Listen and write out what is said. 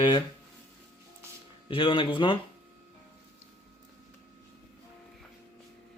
Zielone gówno.